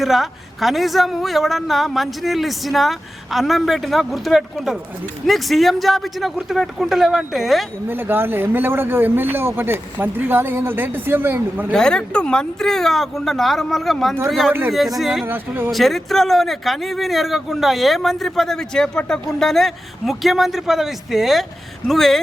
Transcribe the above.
కనీసము ఎవడన్నా మంచినీళ్ళు ఇచ్చినా అన్నం పెట్టినా గుర్తుపెట్టుకుంటారు. నీకు సీఎం జాబ్ ఇచ్చినా గుర్తుపెట్టుకుంటలేవంటే ఎమ్మెల్యే కాలే, ఎమ్మెల్యే కూడా ఎమ్మెల్యే ఒకటే, మంత్రి కాలే, ఏం కాలే, డైరెక్ట్ సీఎం అయ్యిండు. మన డైరెక్ట్ మంత్రి కాకుండా నార్మల్గా మంత్రి ఎవరు లేరు. చేసి తెలంగాణ రాష్ట్రంలో ఎవరు చరిత్రలోనే కనీవిని ఎరగకుండా ఏ మంత్రి పదవి చేపట్టకుండానే ముఖ్యమంత్రి పదవి ఇస్తే నువ్వేం